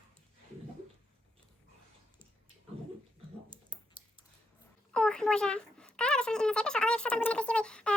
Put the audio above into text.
Ох, боже. Яка я рада, що мені именно цей прийшов, але якщо там буде некрасивий.